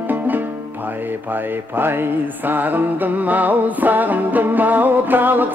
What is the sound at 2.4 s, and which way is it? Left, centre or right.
Music, right.